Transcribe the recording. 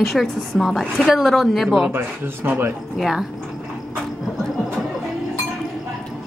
Make sure it's a small bite. Take a little nibble. Take a little bite. Just a small bite. Yeah.